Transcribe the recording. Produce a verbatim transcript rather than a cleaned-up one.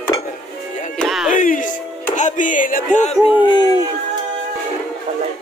Yan. Uy! Abi! Love you, Abi!